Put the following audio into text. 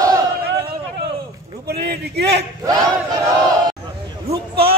Rupani ticket Rupa.